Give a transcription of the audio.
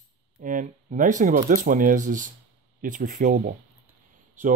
And the nice thing about this one is it's refillable. So